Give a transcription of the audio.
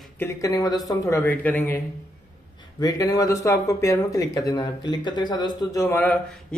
Click करने के बाद दोस्तों हम थोड़ा वेट करेंगे। वेट करने के बाद दोस्तों आपको पेयर में क्लिक कर देना है। क्लिक करते के साथ दोस्तों जो हमारा